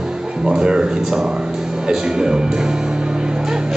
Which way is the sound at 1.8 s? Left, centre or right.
Centre.